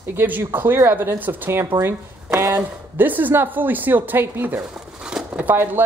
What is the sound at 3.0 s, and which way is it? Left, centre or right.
Speech, right.